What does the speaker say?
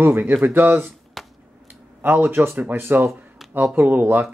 Moving. If it does, I'll adjust it myself. I'll put a little